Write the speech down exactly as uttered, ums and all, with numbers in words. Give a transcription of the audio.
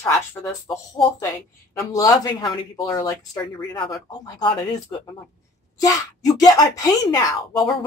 Trash for this, the whole thing. And I'm loving how many people are like starting to read it now. They're like, oh my god, it is good. And I'm like, yeah, you get my pain now. While we're